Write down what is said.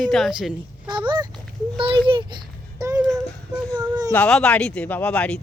আসেনি। বাবা বাড়িতে, বাবা বাড়িতে।